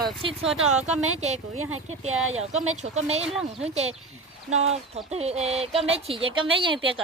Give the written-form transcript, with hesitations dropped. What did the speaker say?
Xin xua cho có mấy chị cũng như hai cái tia giờ có mấy chủ có mấy lần thứ chị nó thổ tư có mấy chị có mấy nhân tiền.